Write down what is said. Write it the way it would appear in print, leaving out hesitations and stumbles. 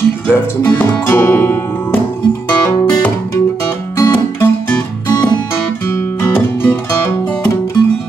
You left him in the cold.